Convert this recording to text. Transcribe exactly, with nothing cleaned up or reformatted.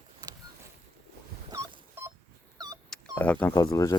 Ayaktan kazılacak.